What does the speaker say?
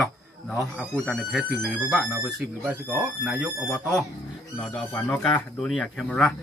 လီၤ. အဃိသတးန့ၣ် ဖဲတုၤဂ့ၤဘၣ်ဘၣ်နီၤ ပစံးဘျုးဘၣ်စ့ၢ်ကီး นายก อบต. ဒီးပှၤနီၣ်ကါ ဒိးန့ၢ်ယၤ camera.